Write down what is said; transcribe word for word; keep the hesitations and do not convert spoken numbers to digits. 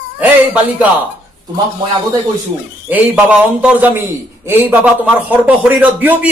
এই বালিকা, তোমাক মই আগতে কৈছো, এই বাবা অন্তৰ্যামী, এই বাবা তোমাৰ সৰ্বশৰীৰত বিয়পি।